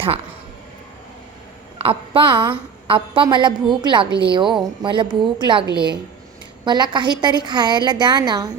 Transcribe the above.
आप्पा, आप्पा, मला भूक लागली ओ, मला भूक लागली, मला काहीतरी खायला द्या ना.